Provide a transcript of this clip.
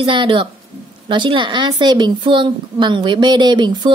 Ra được đó chính là AC bình phương bằng với BD bình phương.